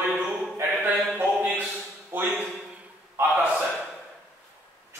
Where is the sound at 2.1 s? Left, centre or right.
Right.